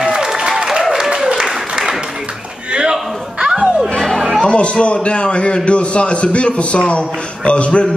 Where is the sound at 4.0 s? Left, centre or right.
Centre.